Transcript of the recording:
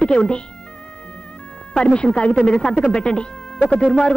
ఉంది. పర్మిషన్ కాగితం మీద సంతకం పెట్టండి. ఒక దుర్మార్గు.